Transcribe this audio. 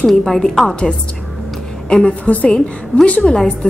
By the artist. M.F. Husain visualized the